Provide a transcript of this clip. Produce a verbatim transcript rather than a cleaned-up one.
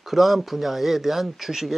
그러한 분야에 대한 주식의.